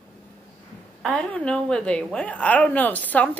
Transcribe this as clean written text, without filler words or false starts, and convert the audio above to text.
I don't know where they went. I don't know if something.